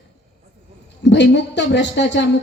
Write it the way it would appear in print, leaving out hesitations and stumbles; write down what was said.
भयमुक्त, भ्रष्टाचार मुक्त.